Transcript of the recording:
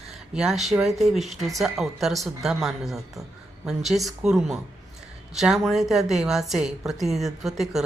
याशिवाय ते विष्णूचा अवतारसुद्धा मानलं जातं, म्हणजेच कूर्म, ज्यामुळे त्या देवाचे प्रतिनिधित्व ते करत.